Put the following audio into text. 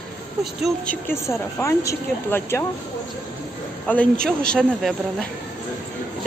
Костюмчики, сарафанчики, плаття, але нічого ще не вибрали.